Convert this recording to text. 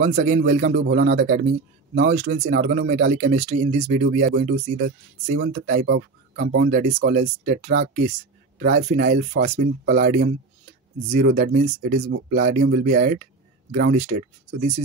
Once again, welcome to Bholanath Academy. Now students, in organometallic chemistry, in this video we are going to see the seventh type of compound that is called as tetrakis triphenyl phosphine palladium 0. That means it is palladium will be at ground state. So this is